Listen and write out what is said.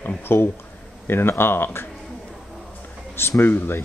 And pull in an arc smoothly.